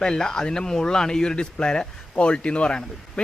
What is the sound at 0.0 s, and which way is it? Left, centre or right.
A man's voice, centre.